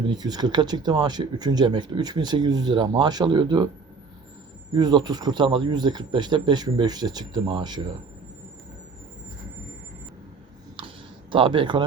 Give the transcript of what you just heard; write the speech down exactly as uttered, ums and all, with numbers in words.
bin iki yüz kırka çıktı maaşı. Üçüncü emekli üç bin sekiz yüz lira maaş alıyordu. yüzde otuz kurtarmadı. yüzde kırk beşte beş bin beş yüze çıktı maaşı. Tabii ekonomi.